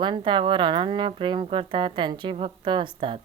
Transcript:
भगवंतावर अनन्य प्रेम करतात, त्यांचे भक्त असतात.